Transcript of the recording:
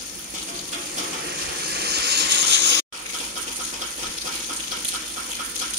(no speech)